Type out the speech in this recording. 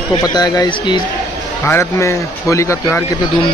आपको पता है गाइस कि भारत में होली का त्यौहार कितने धूमधाम।